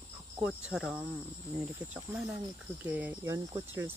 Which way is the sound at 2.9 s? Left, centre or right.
Centre.